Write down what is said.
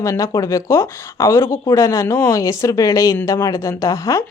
ಕೊಡಬೇಕು. ಅವ್ರಿಗೂ ಕೂಡ ನಾನು ಹೆಸರು ಬೇಳೆಯಿಂದ ಮಾಡಿದಂತಹ.